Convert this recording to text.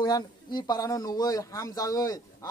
I parano nuwi hamjagwi.